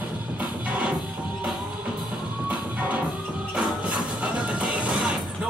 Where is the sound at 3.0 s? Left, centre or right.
Centre.